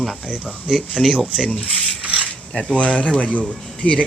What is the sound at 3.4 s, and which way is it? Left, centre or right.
Speech, left.